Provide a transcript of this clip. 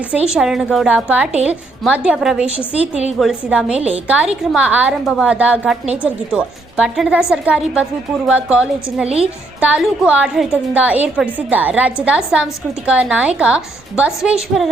ಶರಣಗೌಡ ಪಾಟೀಲ್ ಮಧ್ಯಪ್ರವೇಶಿಸಿ ತಿಳಿಗೊಳಿಸಿದ ಮೇಲೆ ಕಾರ್ಯಕ್ರಮ ಆರಂಭವಾದ ಘಟನೆ ಜರುಗಿತು. ಪಟ್ಟಣದ ಸರ್ಕಾರಿ ಪದವಿ ಪೂರ್ವ ಕಾಲೇಜಿನಲ್ಲಿ ತಾಲೂಕು ಆಡಳಿತದಿಂದ ಏರ್ಪಡಿಸಿದ್ದ ರಾಜ್ಯದ ಸಾಂಸ್ಕೃತಿಕ ನಾಯಕ ಬಸವೇಶ್ವರರ.